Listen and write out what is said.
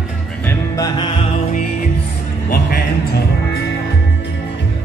Remember how we used to walk and talk?